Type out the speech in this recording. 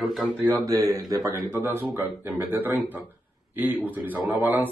Cantidad de paquetitos de azúcar en vez de 30 y utilizar una balanza.